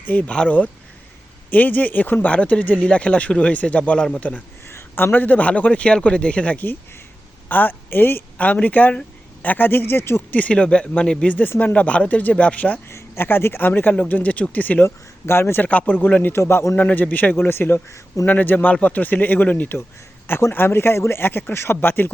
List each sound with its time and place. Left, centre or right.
0.0 s speech: left
4.7 s a sound: left
5.1 s a woman's voice: left
8.4 s speech: left
10.3 s speech: left
12.9 s speech: left
14.8 s speech: left
15.6 s speech: left
16.4 s speech: left
16.7 s speech: left
17.3 s speech: left